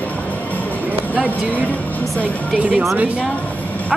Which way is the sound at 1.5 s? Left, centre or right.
Left.